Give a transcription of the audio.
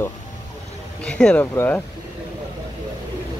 Quiero probar.